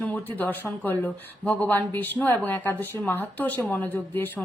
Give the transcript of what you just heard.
মূর্তি দর্শন করলো। ভগবান বিষ্ণু এবং একাদশীর মাহাত্ম্য সে মনোযোগ দিয়ে।